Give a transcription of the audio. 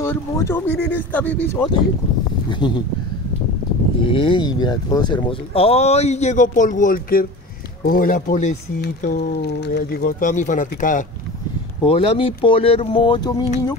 Hermoso, miren esta bebesote. Y mira, todos hermosos. ¡Ay, llegó Paul Walker! Hola, Polecito. Ya llegó toda mi fanaticada. Hola, mi Paul hermoso, mi niño.